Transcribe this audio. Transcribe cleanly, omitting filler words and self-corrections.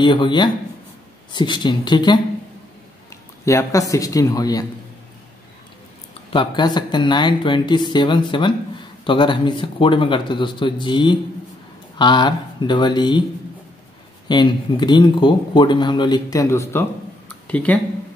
ये हो गया 16, ठीक है, ये आपका 16 हो गया। तो आप कह सकते हैं 9 20 7 7। तो अगर हम इसे कोड में करते हैं दोस्तों GREEN, green को कोड में हम लोग लिखते हैं दोस्तों, ठीक है।